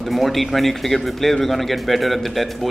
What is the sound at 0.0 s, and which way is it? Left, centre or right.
Speech, centre.